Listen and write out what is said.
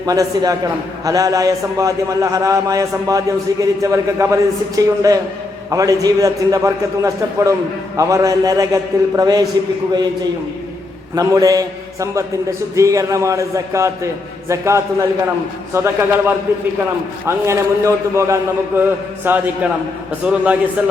മനസ്സിലാക്കണം. ഹലാലായ സമ്പാദ്യമല്ല ഹറാമായ സമ്പാദ്യം സ്വീകരിച്ചവർക്ക് ഖബറിൽ ശിക്ഷയുണ്ട്. അവരുടെ ജീവിതത്തിന്റെ ബർക്കത്ത് നഷ്ടപ്പെടും, അവരെ നരകത്തിൽ പ്രവേശിപ്പിക്കുകയും ചെയ്യും. നമ്മുടെ സമ്പത്തിന്റെ ശുദ്ധീകരണമാണ് സക്കാത്ത്. സക്കാത്ത് നൽകണം, സ്വതക്കകൾ വർദ്ധിപ്പിക്കണം. അങ്ങനെ മുന്നോട്ട് പോകാൻ നമുക്ക് സാധിക്കണം. റസൂലുള്ളാഹി.